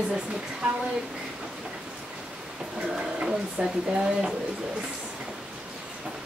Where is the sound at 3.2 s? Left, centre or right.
Right.